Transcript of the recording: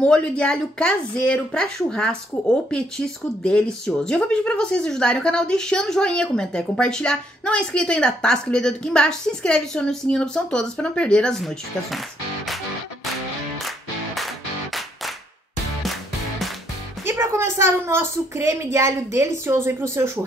Molho de alho caseiro para churrasco ou petisco delicioso. E eu vou pedir para vocês ajudarem o canal deixando o joinha, comentar e compartilhar. Não é inscrito ainda, tasca o dedo aqui embaixo, se inscreve e aciona o sininho na opção todas para não perder as notificações. E para começar o nosso creme de alho delicioso aí pro seu churrasco,